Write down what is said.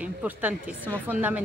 Importantissimo, fondamentale.